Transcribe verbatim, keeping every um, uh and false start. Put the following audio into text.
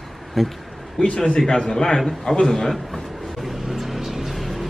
Thank you. What are you trying to say, guys are lying? I wasn't lying.